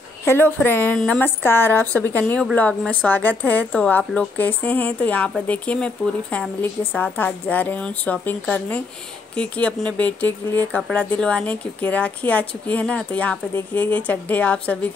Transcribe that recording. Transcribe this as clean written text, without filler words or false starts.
Hello friend, नमस्कार। आप सभी का न्यू ब्लॉग में स्वागत है। तो आप लोग कैसे हैं? तो यहाँ पर देखिए, मैं पूरी फैमिली के साथ आज जा रही हूँ शॉपिंग करने, क्योंकि अपने बेटे के लिए कपड़ा दिलवाने, क्योंकि राखी आ चुकी है ना। तो यहाँ पे देखिए ये चड्ढे आप सभी।